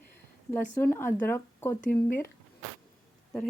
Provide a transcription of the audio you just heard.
लसूण, अद्रक, कोथिंबीर. तर.